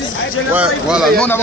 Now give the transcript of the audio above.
Ouais, voilà. Nous, on a